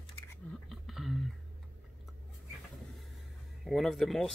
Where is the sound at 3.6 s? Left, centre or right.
Centre.